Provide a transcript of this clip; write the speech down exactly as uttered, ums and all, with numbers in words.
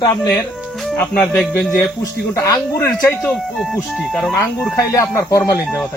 আপনার আপনার দেখবেন যে পুষ্টিগুণটা আঙ্গুরের চাইতেও পুষ্টি, কারণ আঙ্গুর খাইলে আপনার ফরমালিন দেওয়া থাকে।